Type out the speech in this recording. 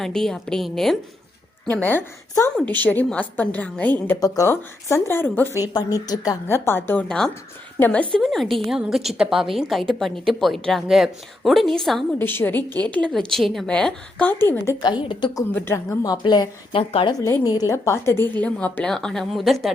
அப்படின்னு நம்ம சாமுண்டீஸ்வரி மாஸ் பண்ணுறாங்க. இந்த பக்கம் சந்திரா ரொம்ப ஃபீல் பண்ணிட்டு இருக்காங்க. பார்த்தோன்னா நம்ம சிவனாண்டியை அவங்க சித்தப்பாவையும் கைது பண்ணிட்டு போயிடுறாங்க. உடனே சாமுண்டீஸ்வரி கேட்டில் வச்சு நம்ம கார்த்தியை வந்து கையெடுத்து கும்பிடுறாங்க. மாப்பிள்ளை, நான் கடவுளை நேரில் பார்த்ததே இல்லை மாப்பிள்ளை, ஆனால் முதல்